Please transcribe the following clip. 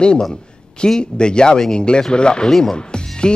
Lemon. Key de llave en inglés, ¿verdad? Lemon. Key.